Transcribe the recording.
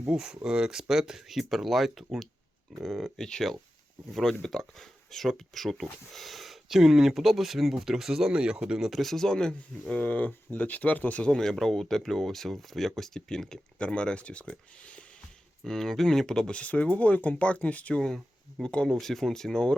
Був Exped Hyperlight HL. Вроді би так. Що підпишу тут. Чим він мені подобався, він був трьохсезонний, я ходив на три сезони. Для четвертого сезону я брав, утеплювався в якості пінки терморестівської. Він мені подобався своєю вагою, компактністю, виконував всі функції на ура.